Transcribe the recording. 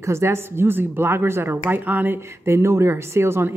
Because that's usually bloggers that are right on it. They know there are sales on.